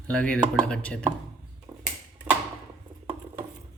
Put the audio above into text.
అలాగే ఇది కూడా కట్ చేద్దాం.